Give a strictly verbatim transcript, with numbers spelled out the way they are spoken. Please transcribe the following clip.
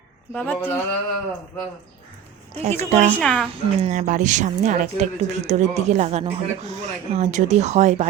বাবা, তুই তুই কিছু একটা করিস না। বাড়ির সামনে আর একটা একটু ভিতরের দিকে লাগানো হলো। যদি হয়।